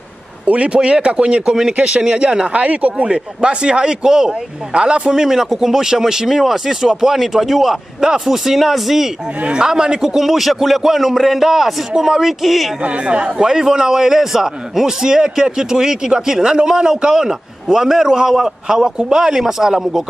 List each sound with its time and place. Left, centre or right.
0.7 s speech: centre
9.4 s speech: centre
12.8 s speech: right